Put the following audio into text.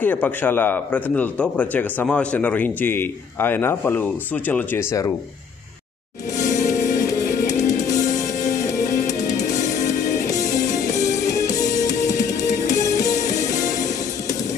పక్షాల ప్రతినిధులతో ప్రత్యేక సమావేశం నిర్వహించి ఆయన పలు సూచనలు చేశారు.